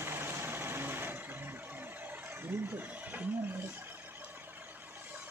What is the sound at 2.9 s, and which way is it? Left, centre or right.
Speech, right.